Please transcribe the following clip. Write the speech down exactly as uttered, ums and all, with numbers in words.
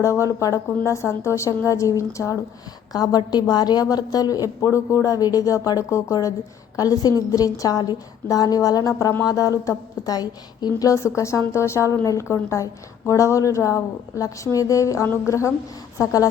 గొడవలు పడకుండా సంతోషంగా జీవించాడు. కాబట్టి భార్యాభర్తలు ఎప్పుడు కూడా విడిగా పడుకోకూడదు, కలిసి నిద్రించాలి. దాని వలన ప్రమాదాలు తప్పుతాయి, ఇంట్లో సుఖ సంతోషాలు నెలకొంటాయి, గొడవలు రావు, లక్ష్మీదేవి అనుగ్రహం సకల.